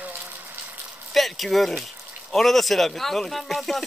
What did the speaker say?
Belki görür. Ona da selam et. Ne olacak? Fatma'ma da.